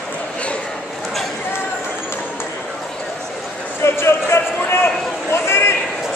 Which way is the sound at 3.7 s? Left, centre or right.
Left.